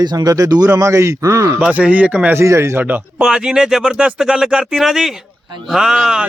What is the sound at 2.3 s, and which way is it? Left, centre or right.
Speech, right.